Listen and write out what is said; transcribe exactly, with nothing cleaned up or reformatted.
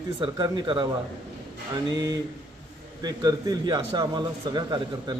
सरकारने करावा आणि ते करतील ही आशा आम्हाला सगळ्या कार्यकर्त्यांना.